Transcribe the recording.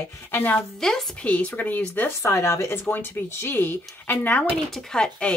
And now this piece, we're going to use this side of it, is going to be G. And now we need to cut H.